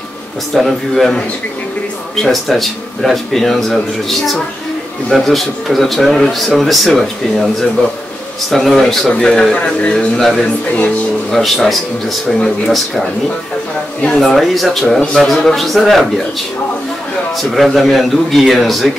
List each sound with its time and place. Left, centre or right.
0.6 s speech: centre
2.2 s a man's voice: centre
9.6 s a man's voice: left
9.9 s speech: centre
14.0 s speech: centre
17.4 s speech: centre